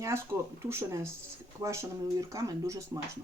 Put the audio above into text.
М'яско тушене з квашеними огірками дуже смачно.